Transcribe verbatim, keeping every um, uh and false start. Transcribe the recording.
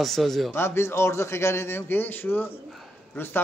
So'z yo'q. Man biz orzu qilgan edimki, shu Rustam.